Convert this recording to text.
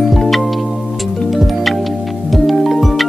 (no speech)